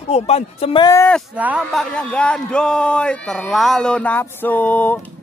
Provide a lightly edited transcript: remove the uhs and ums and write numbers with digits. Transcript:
Umpan semes, nampaknya Gandoy terlalu nafsu.